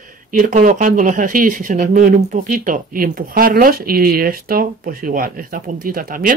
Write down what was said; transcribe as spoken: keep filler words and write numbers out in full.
Ir colocándolos así si se nos mueven un poquito y empujarlos, y esto pues igual, esta puntita también.